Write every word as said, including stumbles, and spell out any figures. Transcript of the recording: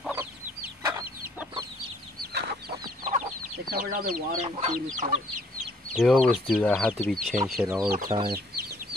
They covered all their water and food with dirt. They always do that. Have to be changed all the time.